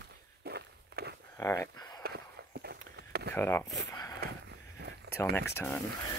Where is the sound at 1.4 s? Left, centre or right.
Centre.